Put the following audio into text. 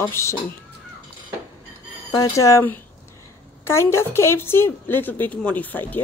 Option, but kind of KFC, little bit modified.